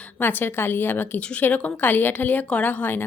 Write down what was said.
মাছের কালিয়া বা কিছু, সেরকম কালিয়া ঠালিয়া করা হয় না।